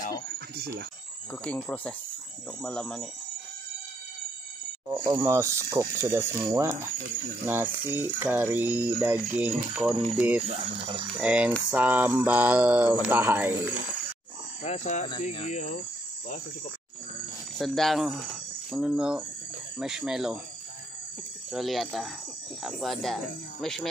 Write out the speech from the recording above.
Cooking process untuk malam ini. Almost cook sudah semua. Nasi, kari, daging, corned beef, and sambal tahai. Sedang menunu marshmallow. Cuba lihat ah, apa ada marshmallow.